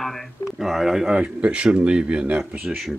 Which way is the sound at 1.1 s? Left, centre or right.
Right.